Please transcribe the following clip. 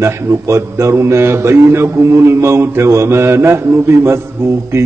نحن قدرنا بينكم الموت وما نحن بمسبوقين.